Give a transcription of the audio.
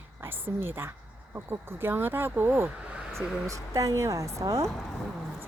왔습니다. 벚꽃 구경을 하고 지금 식당에 와서.